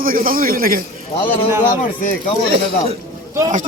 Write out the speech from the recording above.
নাকি?